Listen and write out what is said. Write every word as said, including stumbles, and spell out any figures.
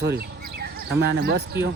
Sorry, તમે આને બસ કયો.